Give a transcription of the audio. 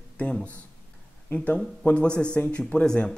Temos. Então, quando você sente, por exemplo,